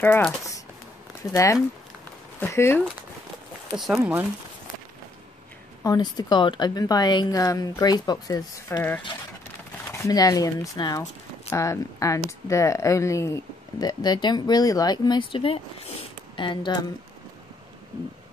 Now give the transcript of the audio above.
For us. For them. For who? For someone. Honest to God, I've been buying graze boxes for Moneliums now, and they don't really like most of it, and.